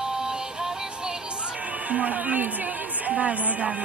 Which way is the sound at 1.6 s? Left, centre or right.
Right.